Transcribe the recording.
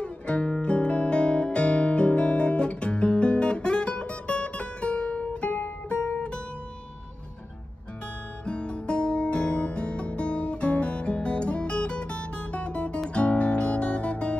(no speech)